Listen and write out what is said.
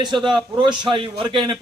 ದೇಶದ ಪುರೋಶಾಹಿ ವರ್ಗ ಏನಪ್ಪ.